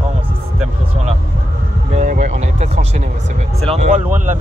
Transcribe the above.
Aussi cette impression-là. Mais ouais, on avait peut-être enchaîné, ouais, c'est vrai. C'est l'endroit loin de la